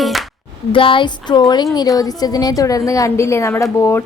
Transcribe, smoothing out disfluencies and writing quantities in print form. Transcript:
Guys, trawling നിരോധിച്ചതിനെ തുടർന്ന് കണ്ടില്ലേ നമ്മുടെ ബോട്ട്.